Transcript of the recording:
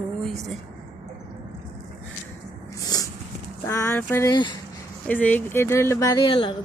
ওই যে তারপরে এই যে এটা হলো বাড়িওয়ালার।